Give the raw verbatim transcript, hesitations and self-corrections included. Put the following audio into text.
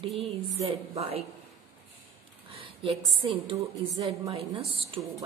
D Z by x into z minus two y.